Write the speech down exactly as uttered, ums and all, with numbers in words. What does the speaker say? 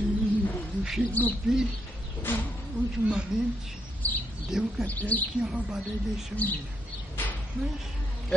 O Chico Lopes, ultimamente, deu que até tinha roubado a eleição dele. Mas.